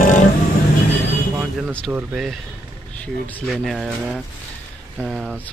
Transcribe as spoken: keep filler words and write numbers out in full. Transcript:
Khan general store पे sheets लेने आए हुए हैं।